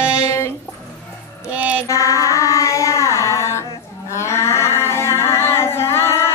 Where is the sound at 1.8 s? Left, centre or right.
Left.